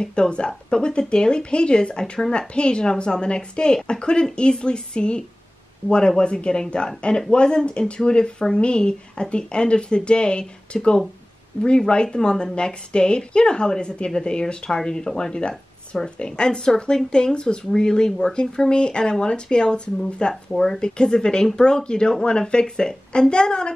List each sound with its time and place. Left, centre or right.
0.0 s speech: left